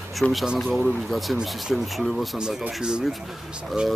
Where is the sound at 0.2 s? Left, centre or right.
Centre.